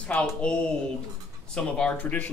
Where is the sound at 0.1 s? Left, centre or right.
Centre.